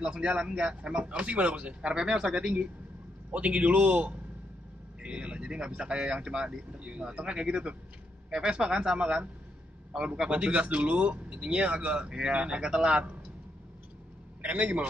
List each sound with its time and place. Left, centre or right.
0.0 s speech: right
3.3 s speech: right
14.4 s speech: right